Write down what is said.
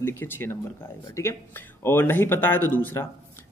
लिखिए, 6 नंबर का आएगा, ठीक है। और नहीं पता है तो दूसरा।